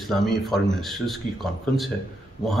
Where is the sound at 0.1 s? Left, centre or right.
Centre.